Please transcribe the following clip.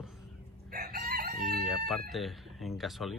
Y aparte en gasolina.